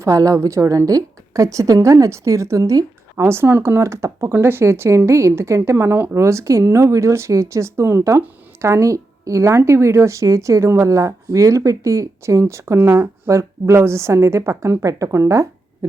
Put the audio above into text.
Follow అవ్వి చూడండి, ఖచ్చితంగా నచ్చి తీరుతుంది. అవసరం అనుకున్న వారికి తప్పకుండా షేర్ చేయండి. ఎందుకంటే మనం రోజుకి ఎన్నో వీడియోలు షేర్ చేస్తూ ఉంటాం. కానీ ఇలాంటి వీడియోస్ షేర్ చేయడం వల్ల వేలు పెట్టి చేయించుకున్న వర్క్ బ్లౌజెస్ అనేది పక్కన పెట్టకుండా.